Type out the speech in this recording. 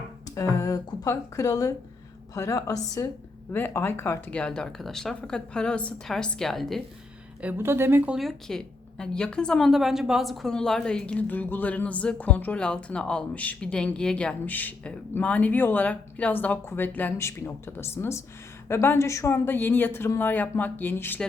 Kupa kralı, para ası ve ay kartı geldi arkadaşlar. Fakat para ası ters geldi. Bu da demek oluyor ki yani yakın zamanda bence bazı konularla ilgili duygularınızı kontrol altına almış, bir dengeye gelmiş, manevi olarak biraz daha kuvvetlenmiş bir noktadasınız. Ve bence şu anda yeni yatırımlar yapmak, yeni işler